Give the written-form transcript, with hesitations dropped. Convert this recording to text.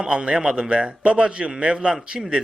anlayamadım ve babacığım Mevlan kimdir?